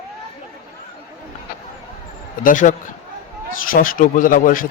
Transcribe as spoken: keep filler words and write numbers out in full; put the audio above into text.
দর্শক, ষষ্ঠ উপজেলা পরিষদ।